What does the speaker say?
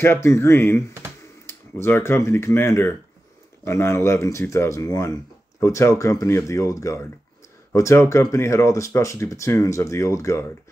Captain Green was our company commander on 9/11/2001, Hotel Company of the Old Guard. Hotel Company had all the specialty platoons of the Old Guard.